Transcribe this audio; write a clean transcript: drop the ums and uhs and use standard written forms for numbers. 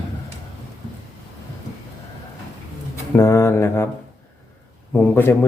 นั่นแหละครับ มุมก็จะมืด